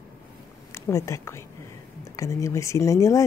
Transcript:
Вот такой. Только на него сильно не лазь.